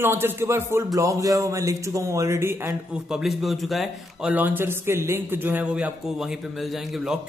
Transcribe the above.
Launchers के ऊपर full blog जो है वो मैं लिख चुका हूँ ऑलरेडी एंड वो पब्लिश भी हो चुका है, और लॉन्चर्स के लिंक जो है वो भी आपको वहीं पे मिल जाएंगे ब्लॉग।